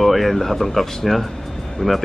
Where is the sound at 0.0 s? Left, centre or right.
Centre.